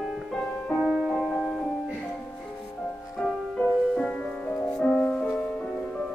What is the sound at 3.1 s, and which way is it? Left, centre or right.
Music, centre.